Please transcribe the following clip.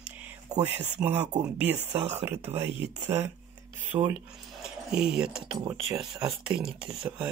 Кофе с молоком без сахара, 2 яйца, соль. И этот вот сейчас остынет и заварю.